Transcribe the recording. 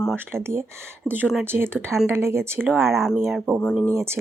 মশলা দিয়ে। দুজনের যেহেতু ঠান্ডা লেগেছিল, আর আমি আর বৌমনি নিয়েছিলাম।